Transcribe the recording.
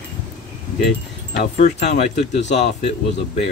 Okay, now first time I took this off, it was a bear.